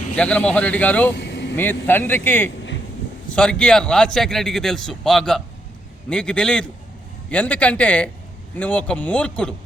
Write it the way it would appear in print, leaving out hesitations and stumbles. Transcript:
జగన్మోహన్ రెడ్డి గారు, మీ తండ్రికి స్వర్గీయ రాజశేఖర రెడ్డికి తెలుసు బాగా, నీకు తెలియదు. ఎందుకంటే నువ్వు ఒక మూర్ఖుడు.